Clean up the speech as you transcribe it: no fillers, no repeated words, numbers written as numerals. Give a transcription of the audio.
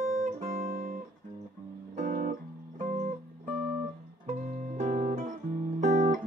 (no speech)